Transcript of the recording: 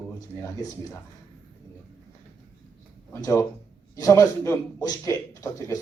진행하겠습니다. 먼저 인사 말씀 좀 멋있게 부탁드리겠습니다.